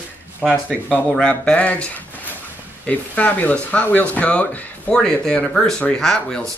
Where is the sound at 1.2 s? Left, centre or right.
Centre.